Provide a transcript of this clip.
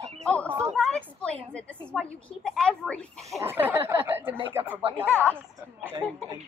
Oh, so that explains it. This is why you keep everything. To make up for what got lost. And